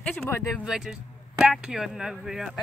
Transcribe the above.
It's your boy David Blakers back here with another video.